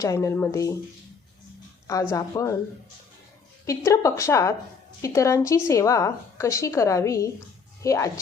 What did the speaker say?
चॅनलमध्ये. आज आपण पितृपक्षात पितरांची सेवा कशी करावी हे आजच्या.